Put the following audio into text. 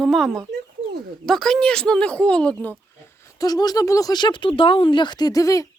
Мама. Не холодно. Да, звісно, не холодно. Тож можна було хоча б туди он лягти, диви.